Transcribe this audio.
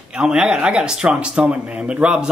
I mean, I got a strong stomach, man, but Rob